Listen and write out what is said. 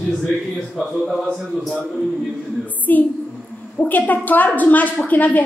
Dizer que esse pastor estava sendo usado pelo inimigo de Deus. Sim, porque está claro demais, porque na verdade.